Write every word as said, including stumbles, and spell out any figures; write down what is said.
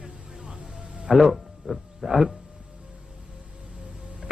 Hello.